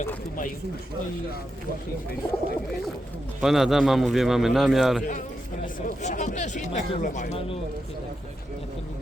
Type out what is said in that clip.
Pana Adama, mówię, mamy namiar.